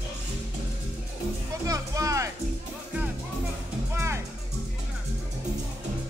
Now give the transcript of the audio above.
Focus, why? Why?